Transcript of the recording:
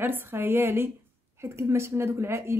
عرس خيالي، حيت كيف ما شفنا دوك العائلة.